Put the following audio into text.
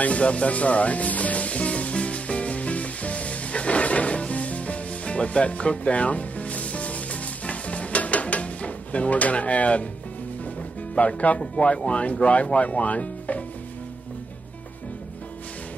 Flames up, that's all right. Let that cook down. Then we're going to add about a cup of white wine, dry white wine.